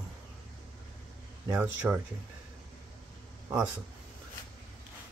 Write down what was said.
Now it's charging. Awesome.